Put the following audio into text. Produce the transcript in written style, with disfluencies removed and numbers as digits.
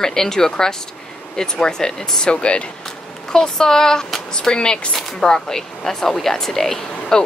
It into a crust. It's worth it. It's so good. Coleslaw, spring mix, and broccoli. That's all we got today. Oh,